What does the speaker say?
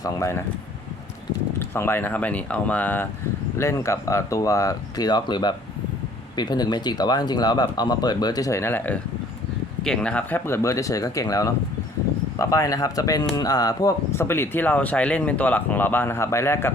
สองใบนะ สองใบนะครับใบนี้เอามาเล่นกับตัวทรีด็อกหรือแบบ ปิดผนึก magic แต่ว่าจริงๆแล้วแบบเอามาเปิด burst เฉยๆนั่นแหละเออ เก่งนะครับ แค่เปิด burst เฉยๆก็เก่งแล้วเนาะ ต่อไปนะครับจะเป็นพวกสปิริตที่เราใช้เล่นเป็นตัวหลักของเราบ้างนะครับใบแรกกับ